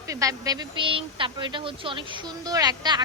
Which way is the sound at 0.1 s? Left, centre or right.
Centre.